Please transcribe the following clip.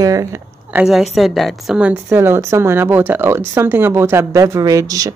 As I said that someone sell out someone about something about a beverage.